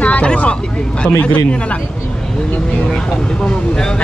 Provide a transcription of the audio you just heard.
Ito may green.